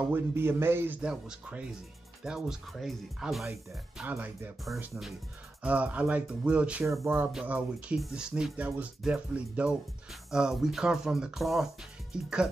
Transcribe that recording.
Wouldn't be amazed. That was crazy. That was crazy. I like that. I like that personally. I like the wheelchair bar with Keak da Sneak. That was definitely dope. We come from the cloth. He cut